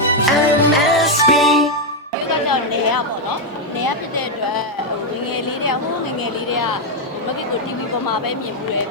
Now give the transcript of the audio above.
MSB မျိုးကကြောင့်နေရပေါ့နော်နေရဖြစ်တဲ့အတွက်ဟိုငငယ်လေးတည်းကဟိုးငငယ်လေးတည်းကမကစ်ကို TV ပေါ်မှာပဲမြင်ဘူးတယ်။